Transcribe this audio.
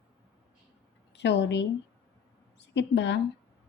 Sorry. Sakit ba?